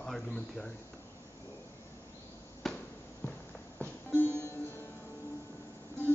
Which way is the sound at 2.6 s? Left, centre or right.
Centre.